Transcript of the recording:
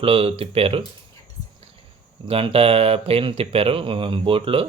తిప్పారు. గంట పైన తిప్పారు బోట్లో.